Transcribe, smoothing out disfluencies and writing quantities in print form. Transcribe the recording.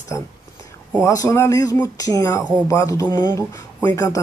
O racionalismo tinha roubado do mundo o encantamento.